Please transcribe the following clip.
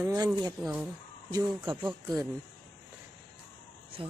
ำงานเงียบเหงา อยู่กับบ่เกิน